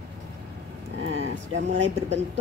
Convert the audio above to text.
Nah, sudah mulai berbentuk.